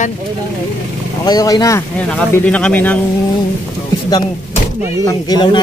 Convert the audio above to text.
Okay na. Ayan, nakabili na kami ng isdang pangkilaw na.